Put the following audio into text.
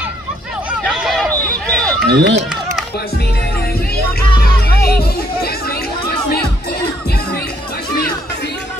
All right. Watch me.